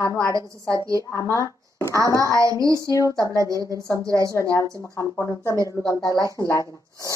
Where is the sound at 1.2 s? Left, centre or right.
Right.